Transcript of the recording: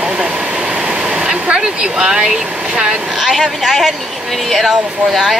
I'm proud of you. I hadn't eaten any at all before that. I